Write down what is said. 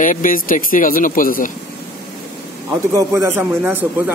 App beige टॅक्सीक अजून oppose आसा? हांव तुका अपोज आसा म्हणिना. सपोज.